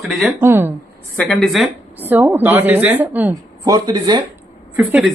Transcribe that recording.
Design, second design, so third design, fourth design, fifth.